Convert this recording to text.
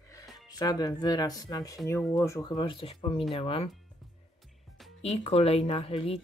Żaden wyraz nam się nie ułożył, chyba że coś pominęłam. I kolejna